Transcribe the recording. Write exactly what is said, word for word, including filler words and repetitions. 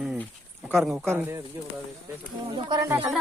உட்காருங்க உட்காருங்க.